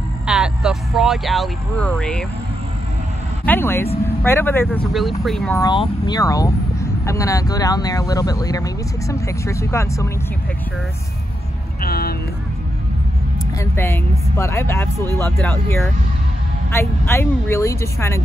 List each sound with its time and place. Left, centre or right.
0.3 s speech: centre
3.4 s speech: centre
5.6 s speech: centre
11.8 s speech: left
13.6 s speech: centre